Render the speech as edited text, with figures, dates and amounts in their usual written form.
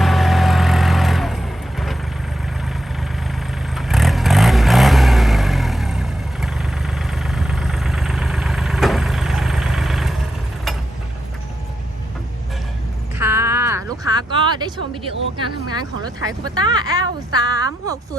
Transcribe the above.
ค่ะ ลูกค้าก็ได้ชมวิดีโอการทำงานของรถไถคูโบต้า L 360